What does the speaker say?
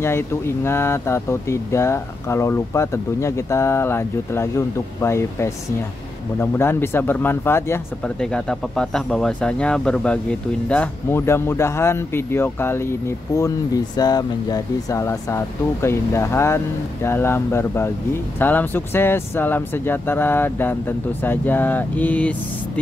Itu ingat atau tidak. Kalau lupa tentunya kita lanjut lagi untuk bypassnya. Mudah-mudahan bisa bermanfaat ya. Seperti kata pepatah bahwasanya berbagi itu indah. Mudah-mudahan video kali ini pun bisa menjadi salah satu keindahan dalam berbagi. Salam sukses, salam sejahtera, dan tentu saja.